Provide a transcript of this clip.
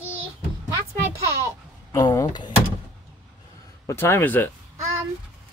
That's my pet. Oh, okay. What time is it?